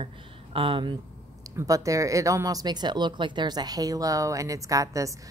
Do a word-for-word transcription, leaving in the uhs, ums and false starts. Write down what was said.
Um, but there, it almost makes it look like there's a halo, and it's got this.